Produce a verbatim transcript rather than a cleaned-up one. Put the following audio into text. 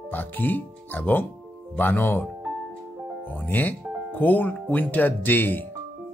পাখি এবং বানর। On a cold winter day.